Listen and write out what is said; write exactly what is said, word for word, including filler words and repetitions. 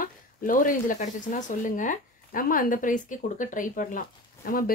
Low ரேஞ்சில் கிடச்சிச்சின்னா சொல்லுங்கள், நம்ம அந்த ப்ரைஸ்க்கே கொடுக்க ட்ரை பண்ணலாம். நம்ம.